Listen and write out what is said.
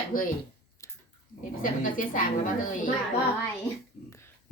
เฮ้ย เฮ็ดบ่แซ่บมันก็เสียสร้างแล้วบ่เฮ้ย ไม่บ่